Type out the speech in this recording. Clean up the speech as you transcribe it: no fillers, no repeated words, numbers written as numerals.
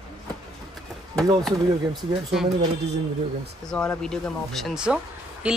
These also video games. We have so many varieties in video games. Is all video game options.